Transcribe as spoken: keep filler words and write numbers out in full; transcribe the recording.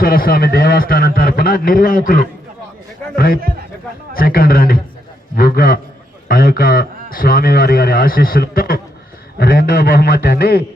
స్వామి దేవస్థానం తరపున నిర్వాహకులు. Right, second రండి. బుగ్గ ఆ యొక్క స్వామివారి గారి ఆశీస్సులతో రెండవ బహుమతి అండి.